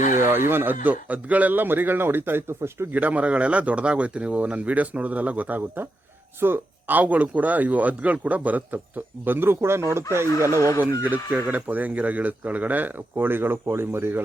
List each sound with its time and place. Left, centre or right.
0.2 s a man's voice: right
2.9 s speech: right
11.0 s speech: right